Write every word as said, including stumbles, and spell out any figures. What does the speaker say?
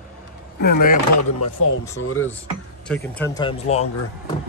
And I am holding my phone, so it is taking ten times longer.